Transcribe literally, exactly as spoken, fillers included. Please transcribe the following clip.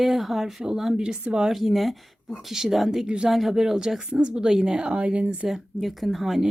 harfi olan birisi var yine. Bu kişiden de güzel haber alacaksınız. Bu da yine ailenize yakın hane.